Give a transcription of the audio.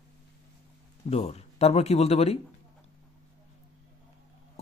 ডোর। তারপর কি বলতে পারি?